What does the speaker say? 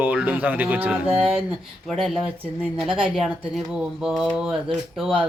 ഗോൾഡും സംഗതിയൊക്കെ വെച്ചിരുന്നു. അതെ, ഇവിടെ എല്ലാം വെച്ചിരുന്നു. ഇന്നലെ കല്യാണത്തിന് പോകുമ്പോ അത് ഇട്ടു.